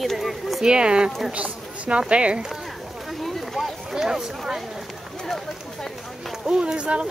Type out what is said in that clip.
Either. Yeah, it's not there. Oh, there's that.